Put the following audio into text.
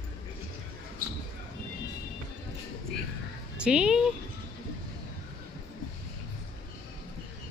Sí.